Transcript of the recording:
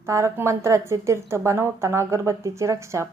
तारक मंत्राचे तीर्थ बनवताना अगरबत्तीची रक्षा.